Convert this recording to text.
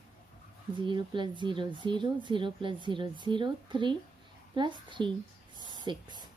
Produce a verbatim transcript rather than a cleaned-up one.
Zero plus zero zero, zero plus zero zero, three plus three six.